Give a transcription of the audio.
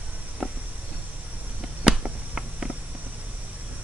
(no speech)